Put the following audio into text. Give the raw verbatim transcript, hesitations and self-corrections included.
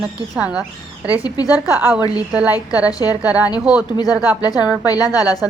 नक्कीच सांगा. रेसिपी जर का आवडली तर लाईक करा, शेअर करा आणि हो, तुम्ही जर का आपल्या चॅनलवर पहिल्यांदा आला असाल.